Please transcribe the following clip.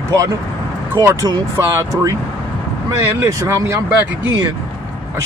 Partner, Cartoon 53. Man, listen, homie, I'm back again. I